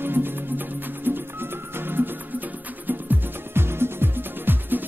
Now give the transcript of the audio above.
(no speech)